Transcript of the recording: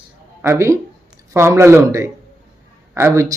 అవి ఫామ్లలో ఉంటాయి. అవి.